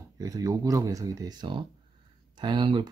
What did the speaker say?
여기서 요구라고 해석이 돼 있어. 다양한 걸.